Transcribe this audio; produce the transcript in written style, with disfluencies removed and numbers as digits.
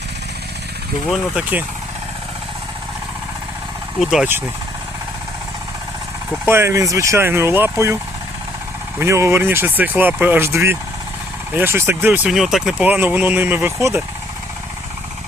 Довольно таки удачний. Копає він звичайною лапою. В нього, верніше, цих лапи аж дві. А я щось так дивлюся, в нього так непогано воно ними виходить.